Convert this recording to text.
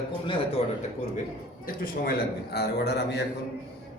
কমলে হয়তো অর্ডারটা করবে, একটু সময় লাগবে। আর অর্ডার আমি এখন